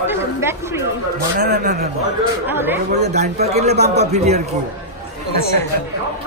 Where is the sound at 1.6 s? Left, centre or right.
Right.